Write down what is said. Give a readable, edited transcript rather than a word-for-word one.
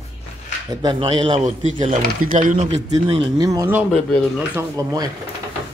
Estas no hay en la botica. En la botica hay unos que tienen el mismo nombre, pero no son como estos.